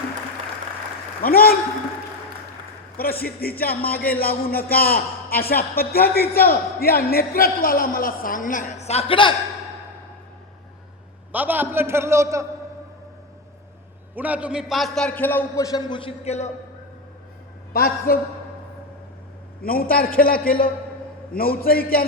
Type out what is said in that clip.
म्हणून प्रसिद्धीच्या मागे लागू नका, अशा पद्धतीचं या नेतृत्वाला मला सांगणं आहे, साकडं. बाबा, आपलं ठरलं होतं, पुन्हा तुम्ही 5 तारखेला उपोषण घोषित केलं, 5 9 तारखेला केलं, 9चंही.